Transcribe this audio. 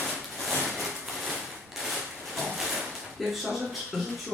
O, pierwsza rzecz, rzuciło.